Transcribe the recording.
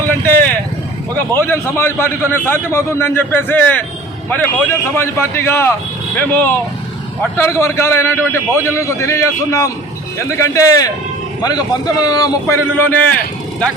అంటే ఒక బహుజన్ సమాజ్ పార్టీతోనే సాధ్యమవుతుందని చెప్పేసి మరి బహుజన్ సమాజ్ పార్టీగా మేము అట్టడుగు వర్గాలైనటువంటి బహుజనులకు తెలియజేస్తున్నాం. ఎందుకంటే మనకు 1932లోనే డాక్టర్.